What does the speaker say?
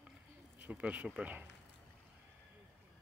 Super, super.